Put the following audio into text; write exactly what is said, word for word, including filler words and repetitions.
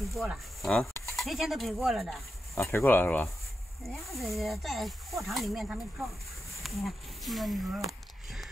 赔过了。啊？赔钱都赔过了的。啊，赔过了是吧？人家是在货场里面，他们装，你看，那牛肉。